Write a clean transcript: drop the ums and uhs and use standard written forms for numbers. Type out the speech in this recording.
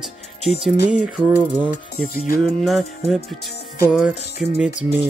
Treat me cruel if you're not happy to for commit me.